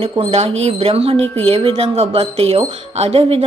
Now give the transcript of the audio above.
వినకుండా ఈ బ్రహ్మ నీకు ఏ విధంగా భర్తయో అదే విధంగా.